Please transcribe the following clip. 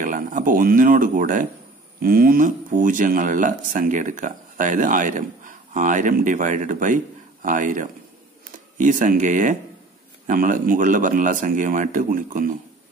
അപ്പോൾ ഒന്നിനോട് കൂടെ 3 പൂജ്യങ്ങളുള്ള സംഖ്യ എടുക്കുക, അതായത് 1000. 1000 ഡിവൈഡഡ് ബൈ 1000. ഈ സംഖ്യയെ നമ്മൾ മുകളിൽ പറഞ്ഞ സംഖ്യയുമായിട്ട് ഗുണിക്കുന്നു.